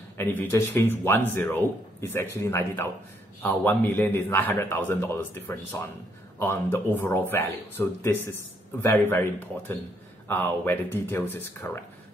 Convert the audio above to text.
And if you just change 1 zero, it's actually 90,000, 1 million is $900,000 difference on the overall value. So this is very, very important where the details is correct.